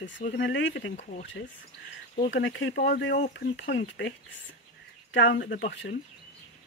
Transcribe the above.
So we're going to leave it in quarters. We're going to keep all the open point bits down at the bottom.